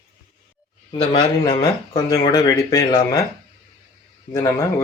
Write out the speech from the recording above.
இந்த மாதிரி நம்ம கொஞ்சம் கூட வெடிப்பே இல்லாமல் இது நம்ம.